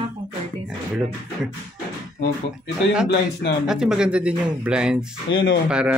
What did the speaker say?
Akong curtains. Bulog. Opo. Ito yung blinds namin. Ate, maganda din yung blinds Ayun o. para.